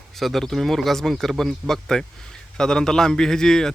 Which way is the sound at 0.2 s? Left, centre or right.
Centre.